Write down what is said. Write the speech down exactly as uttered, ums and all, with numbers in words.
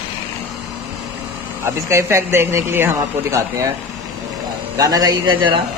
अब इसका इफेक्ट देखने के लिए हम आपको दिखाते हैं। गाना गाइएगा जरा।